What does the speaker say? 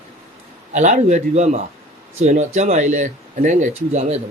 အလားတူပဲဒီဘက်မှာဆိုရင်တော့ကျန်းမာရေးလည်းအနည်းငယ်ချူကြမဲ့သ